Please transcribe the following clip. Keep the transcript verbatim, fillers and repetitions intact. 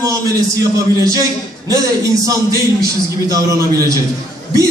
Muamelesi yapabilecek ne de insan değilmişiz gibi davranabilecek. Biz